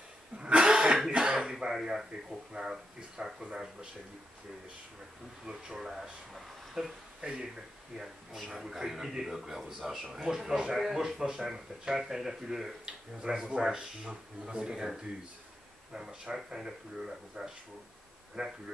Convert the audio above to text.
Egyéb várjátékoknál tisztálkodásba segítés, meg útlocsolás, meg tehát egyéb ilyen mondjuk, hogy Sárkányrepülők lehozása. Most vasárnap egy sárkányrepülő lehozás. Na, én azt hittem tűz. Nem, a sárkányrepülő lehozás volt. Repülő.